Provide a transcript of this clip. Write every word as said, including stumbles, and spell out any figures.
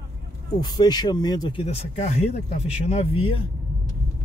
O fechamento aqui dessa carreta que está fechando a via.